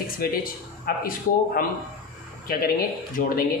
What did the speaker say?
6 weightage. अब इसको हम क्या करेंगे, जोड़ देंगे।